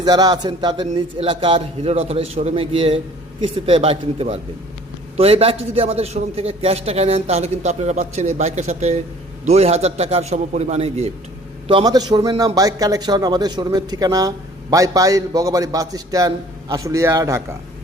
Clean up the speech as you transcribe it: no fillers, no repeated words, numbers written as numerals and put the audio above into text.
যারা আছেন তাদের নিজ এলাকার হিরোর অথরাইজ শোরুমে গিয়ে কিস্তিতে বাইকটি নিতে পারবেন। তো এই বাইকটি যদি আমাদের শোরুম থেকে ক্যাশ টাকা নেন, তাহলে কিন্তু আপনারা পাচ্ছেন এই বাইকের সাথে 2000 টাকার সমপরিমাণে গিফট। তো আমাদের শোরুমের নাম বাইক কালেকশন। আমাদের শোরুমের ঠিকানা বাইপাইল, বগাবাড়ি বাস স্ট্যান্ড, আশুলিয়া, ঢাকা।